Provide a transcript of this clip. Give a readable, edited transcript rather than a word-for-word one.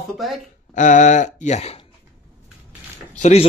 Half a bag? Yeah. So these